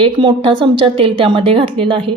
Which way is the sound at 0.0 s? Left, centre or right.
Right.